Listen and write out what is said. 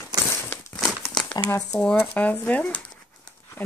I have 4 of them. And